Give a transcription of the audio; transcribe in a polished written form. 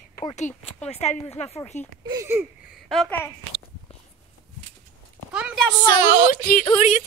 Porky. I'm gonna stab you with my forky. Okay. Comment down below. Who do you